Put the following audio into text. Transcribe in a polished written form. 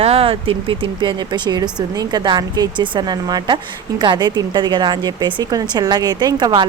తినిపి తినిపి అని చెప్పేసి ఏడుస్తుంది. ఇంకా దానికే ఇచ్చేస్తాను అనమాట. ఇంకా అదే తింటుంది కదా అని చెప్పేసి కొంచెం చల్లగా అయితే ఇంకా వాళ్ళ.